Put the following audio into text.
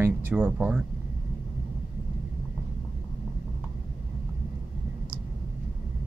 To our part.